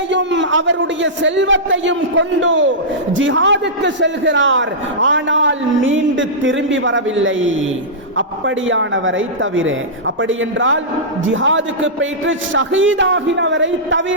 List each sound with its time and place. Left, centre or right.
0.1 s a man's voice: right